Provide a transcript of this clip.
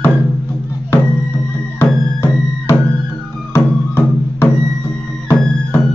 (no speech)